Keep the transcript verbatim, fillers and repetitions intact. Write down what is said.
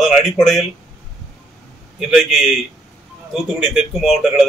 அதன் அடிப்படையில் இன்றைக்கு தூத்துக்குடி தெற்கு மாவட்ட கழக.